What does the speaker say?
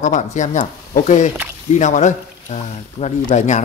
Các bạn xem nhá. Ok, đi nào bạn ơi. Chúng ta đi về nhà.